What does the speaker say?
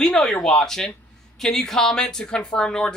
We know you're watching. Can you comment to confirm nor